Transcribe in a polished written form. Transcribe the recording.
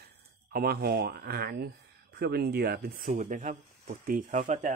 เอามาห่ออาหารเพื่อเป็นเหยื่อเป็นสูตรนะครับปกติเขาก็จะ